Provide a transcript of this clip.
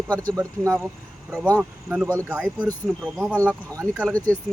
గాయపరచబడుతున్నావు ప్రభా, నన్ను వాళ్ళు గాయపరుస్తున్న ప్రభా, వాళ్ళు నాకు హాని కలగ చేస్తున్నారు.